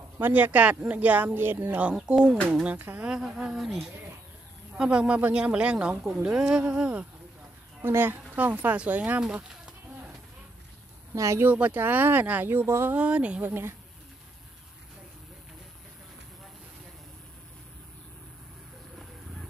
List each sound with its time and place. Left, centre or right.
0.2 s speech: right
2.0 s speech: centre
4.7 s speech: centre
7.8 s speech: right
9.3 s a sound: right
11.1 s speech: right
11.4 s speech: right
12.9 s speech: centre
13.5 s speech: right